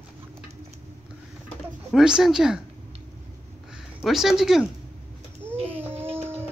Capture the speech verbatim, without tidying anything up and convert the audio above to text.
Where's Santa? Where's Santa go?